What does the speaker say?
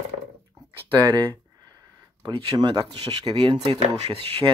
4. Policzymy tak troszeczkę więcej, to już jest 7.